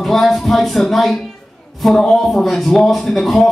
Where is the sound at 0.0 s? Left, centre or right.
Centre.